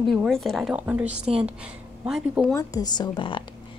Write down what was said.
Be worth it. I don't understand why people want this so bad.